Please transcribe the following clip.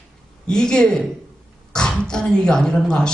이게 간단한 얘기가 아니라는 거.